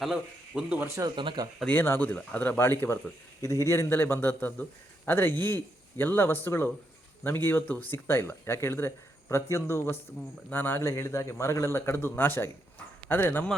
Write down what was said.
ಒಂದು ವರ್ಷದ ತನಕ ಅದೇನಾಗೋದಿಲ್ಲ, ಅದರ ಬಾಳಿಕೆ ಬರ್ತದೆ. ಇದು ಹಿರಿಯರಿಂದಲೇ ಬಂದಂಥದ್ದು. ಆದರೆ ಈ ಎಲ್ಲ ವಸ್ತುಗಳು ನಮಗೆ ಇವತ್ತು ಸಿಗ್ತಾ ಇಲ್ಲ. ಯಾಕೆ ಹೇಳಿದರೆ ಪ್ರತಿಯೊಂದು ವಸ್ತು, ನಾನು ಆಗಲೇ ಹೇಳಿದ ಹಾಗೆ ಮರಗಳೆಲ್ಲ ಕಡಿದು ನಾಶ ಆಗಿದೆ. ಆದರೆ ನಮ್ಮ.